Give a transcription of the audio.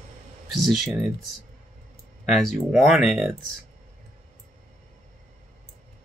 Position it as you want it.